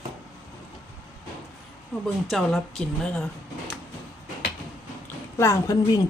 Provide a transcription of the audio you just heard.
มาเบิ่งเจ้ารับกินเลยค่ะ ล่างเพิ่นวิ่ง